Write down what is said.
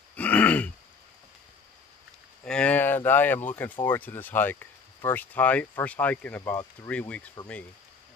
And I am looking forward to this hike. First hike in about 3 weeks for me.